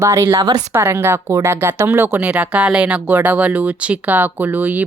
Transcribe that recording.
వారి లవర్స్ పరంగా కూడా గతంలో కొన్ని రకాలైన గొడవలు, చికాకులు,